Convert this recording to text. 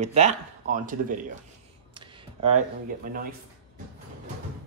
With that, on to the video. All right, let me get my knife.